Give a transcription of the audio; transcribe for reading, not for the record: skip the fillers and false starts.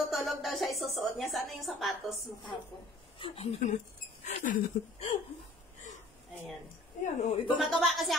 Matutulog daw siya, isusuot niya. Sana yung sapatos mo kahapon. Ayan. Ayan, oh, ito. Gumagawa kasi.